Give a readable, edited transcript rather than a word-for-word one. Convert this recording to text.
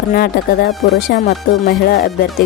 ಕರ್ನಾಟಕದ ಪುರುಷ ಮತ್ತು ಮಹಿಳಾ ಅಭ್ಯರ್ಥಿ.